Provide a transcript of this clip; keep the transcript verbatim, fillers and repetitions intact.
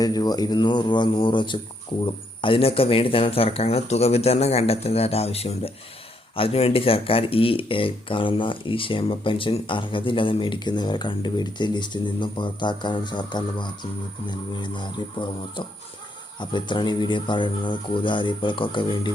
രൂപ ഇരുന്നൂറ് രൂപ നൂറ് വെച്ച് കൂടും. അതിനൊക്കെ വേണ്ടി തന്നെ സർക്കാരിന് തുക വിതരണം കണ്ടെത്തേണ്ടതായിട്ട് ആവശ്യമുണ്ട്. അതിനുവേണ്ടി സർക്കാർ ഈ കാണുന്ന ഈ ക്ഷേമ പെൻഷൻ അർഹതയില്ലാതെ മേടിക്കുന്നവരെ കണ്ടുപിടിച്ച് ലിസ്റ്റിൽ നിന്നും പുറത്താക്കാനാണ് സർക്കാരിന്റെ ഭാഗത്തു നിന്ന് ഇപ്പോൾ നിലവിൽ വരുന്ന അറിയിപ്പ് മൊത്തം. അപ്പോൾ ഇത്രയാണ് ഈ വീഡിയോ പറയുന്നത്. കൂടുതൽ അറിയിപ്പുകൾക്കൊക്കെ വേണ്ടി.